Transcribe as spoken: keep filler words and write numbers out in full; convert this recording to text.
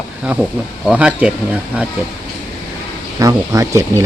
ห้าหกอ๋อห้าเจ็ดเนี่ยห้าเจ็ด ห้าหกห้าเจ็ดนี่